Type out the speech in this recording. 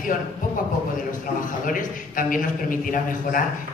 Poco a poco de los trabajadores también nos permitirá mejorar.